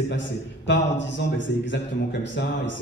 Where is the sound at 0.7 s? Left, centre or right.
Left.